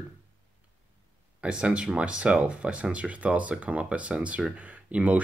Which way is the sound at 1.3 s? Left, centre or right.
Centre.